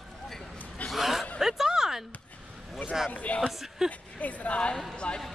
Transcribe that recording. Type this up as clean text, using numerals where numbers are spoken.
It's on! What's happening? Is it on?